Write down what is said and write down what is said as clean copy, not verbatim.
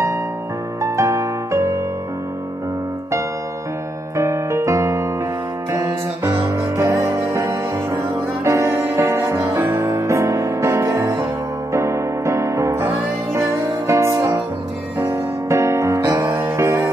'Cause I'm on again, on again and off again. I never told you, I never.